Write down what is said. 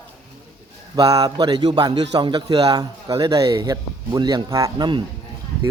ว่าบ่ได้อยู่บ้านอยู่ซองจักเทื่อก็เลยได้เฮ็ดบุญเลี้ยงพระนำถือ